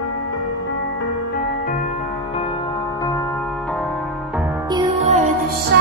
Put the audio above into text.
You were the